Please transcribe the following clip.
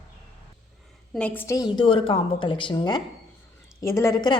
Next இது ஒரு combo கலெக்ஷனுங்க. இதில் இருக்கிற